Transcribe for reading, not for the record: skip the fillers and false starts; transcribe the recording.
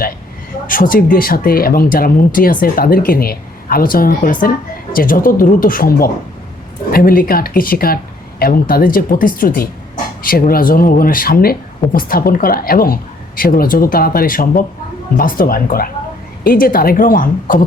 সচিবদের সাথে এবং যারা মন্ত্রী আছে তাদেরকে নিয়ে আলোচনা করেছেন যে যত দ্রুত সম্ভব ফ্যামিলি কার্ড, কৃষি কার্ড এবং তাদের যে প্রতিশ্রুতি সেগুলো জনগণের সামনে উপস্থাপন করা এবং সেগুলো যত তাড়াতাড়ি সম্ভব বাস্তবায়ন করা। এই যে তারেক রহমান ক্ষমতা